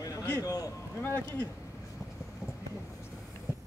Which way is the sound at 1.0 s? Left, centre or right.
Left.